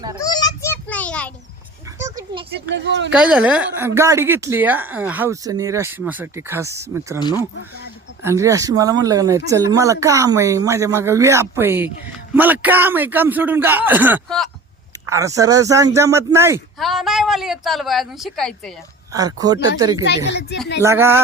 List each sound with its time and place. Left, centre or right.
0.2 s children playing: centre
2.0 s a sound: centre
2.5 s speech: right
3.1 s speech: centre
8.2 s speech: centre
15.1 s speech: centre
19.1 s speech: centre
20.1 s speech: left
20.8 s speech: centre